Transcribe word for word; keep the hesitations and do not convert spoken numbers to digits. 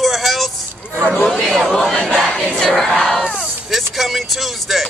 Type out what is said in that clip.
Her house. For moving a woman back into her house. This coming Tuesday.